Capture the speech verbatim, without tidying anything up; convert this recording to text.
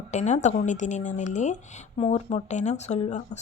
ಮೊಟ್ಟೆನ ತೊಗೊಂಡಿದ್ದೀನಿ ನಾನಿಲ್ಲಿ. ಮೂರು ಮೊಟ್ಟೆನ ಸ್ವಲ್ಪ.